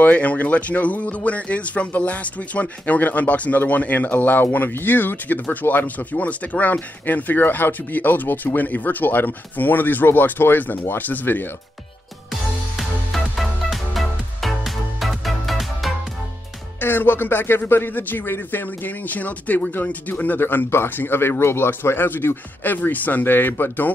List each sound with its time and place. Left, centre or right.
0.0 s speech: left
12.3 s music: centre
16.8 s speech: left